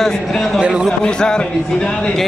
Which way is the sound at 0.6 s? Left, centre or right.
Centre.